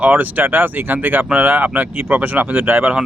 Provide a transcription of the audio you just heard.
Or status, এখান থেকে আপনারা আপনার কি প্রফেশন, আপনি যদি ড্রাইভার হন।